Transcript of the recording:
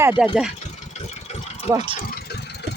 Де, де? Бачу.